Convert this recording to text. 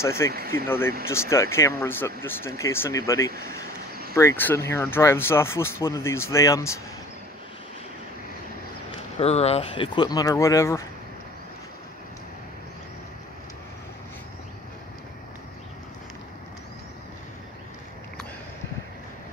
I think, you know, they've just got cameras up just in case anybody breaks in here and drives off with one of these vans or equipment or whatever.